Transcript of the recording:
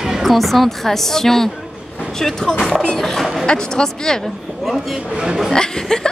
Concentration. Je transpire. Ah, tu transpires? Mes pieds.